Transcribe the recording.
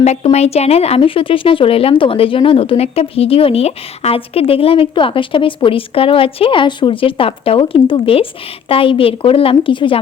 Back to my channel. আমি সুতৃষ্ণা, চলে এলাম তোমাদের জন্য নতুন একটা ভিডিও নিয়ে। আজকে দেখলাম একটু আকাশটা বেশ পরিষ্কারও আছে আর সূর্যের তাপটাও কিন্তু বেশ, তাই বের করলাম কিছু জামা।